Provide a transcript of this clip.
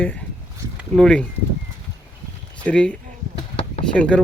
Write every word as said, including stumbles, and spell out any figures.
Loading Shri Shankar.